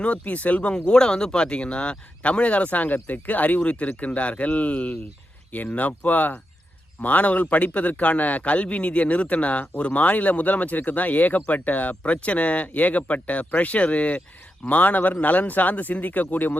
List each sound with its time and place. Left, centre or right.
0.0 s a man's voice: left
0.7 s a man's voice: centre; by 16.6 s left